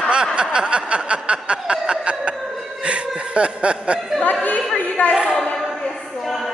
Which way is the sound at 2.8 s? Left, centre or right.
Right.